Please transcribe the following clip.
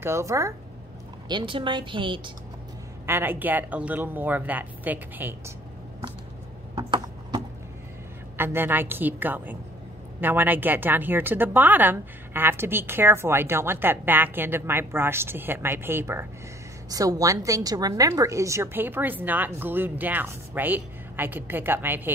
Over into my paint, and I get a little more of that thick paint. And then I keep going. Now when I get down here to the bottom, I have to be careful. I don't want that back end of my brush to hit my paper. So one thing to remember is your paper is not glued down, right? I could pick up my paper.